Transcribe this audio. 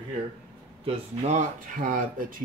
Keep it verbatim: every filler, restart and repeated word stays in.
Here does not have a T.